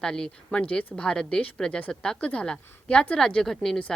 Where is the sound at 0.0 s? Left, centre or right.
Centre.